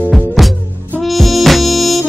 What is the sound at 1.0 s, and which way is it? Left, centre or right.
Music, centre.